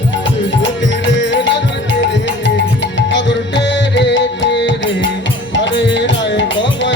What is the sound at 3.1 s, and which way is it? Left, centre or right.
Music, left.